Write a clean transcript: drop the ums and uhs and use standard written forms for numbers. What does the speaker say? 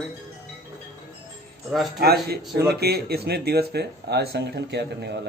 राष्ट्रीय आज उनके स्मृति दिवस पे आज संगठन क्या करने वाला?